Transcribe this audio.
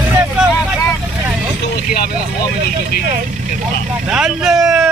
Estou aqui à beira do homem dos carrinhos. Dá-lhe!